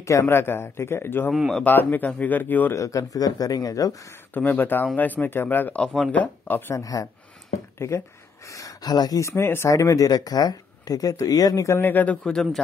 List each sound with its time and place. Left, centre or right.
0.0 s speech: left
0.3 s a man's voice: left
2.7 s speech: left
4.3 s speech: left
6.7 s speech: left
7.8 s a man's voice: left
8.5 s speech: left
9.3 s a man's voice: left
9.7 s speech: left
11.6 s speech: left
12.2 s a man's voice: centre